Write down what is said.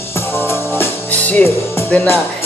Shit, then I.